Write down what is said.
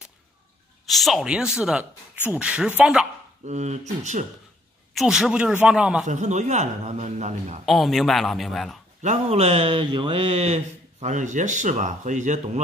少林寺的住持方丈。嗯，住持。住持不就是方丈吗？分很多院了，他们那里面。哦，明白了，明白了。然后呢，因为发生一些事吧，和一些动乱。